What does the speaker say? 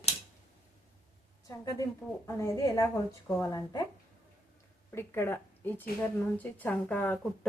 చంకదింపు అనేది ఎలా కొలుచుకోవాలంటే, ఇప్పుడు ఇక్కడ ఈ చివరి నుంచి చంక కుట్టు.